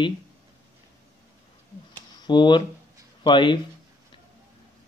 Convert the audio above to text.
4 5।